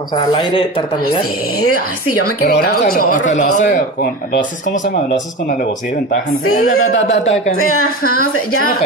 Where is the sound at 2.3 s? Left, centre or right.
Left.